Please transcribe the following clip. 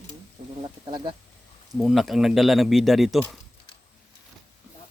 Sobrang laki talaga. Bunak ang nagdala ng bida dito.